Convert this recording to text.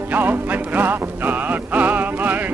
Ja, auf mein Grab. Da kam ein